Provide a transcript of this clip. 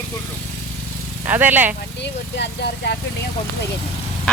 അതല്ലേ? വണ്ടി 5-6 ചാക്ക് ഉണ്ടെങ്കിൽ കൊണ്ടുവരിക.